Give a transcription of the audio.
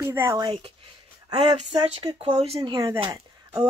That, like, I have such good clothes in here that a